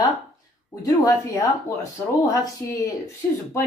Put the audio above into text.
ودروها فيها وعصروها في شي زبانه.